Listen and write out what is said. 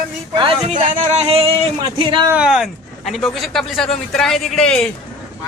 आज मी जाणार आहे माथेरान आणि बघू शकता, आपले सर्व मित्र आहेत इकडे.